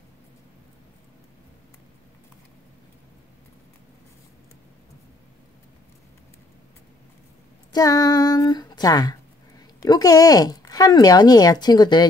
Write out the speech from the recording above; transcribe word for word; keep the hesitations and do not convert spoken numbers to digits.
짠! 자, 요게 한 면이에요, 친구들.